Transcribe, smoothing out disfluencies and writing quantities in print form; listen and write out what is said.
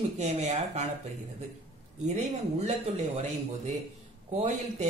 மிக்கவையாக காணப்படுகிறது. இறைவன் உள்ளத்துள்ளே உறையும் போது கோயில்.